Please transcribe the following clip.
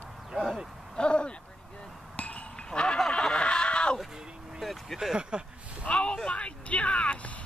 Got it. Snapper any good? Oh my gosh. That's good. Oh my gosh!